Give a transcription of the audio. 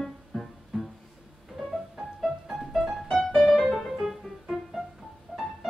(no speech)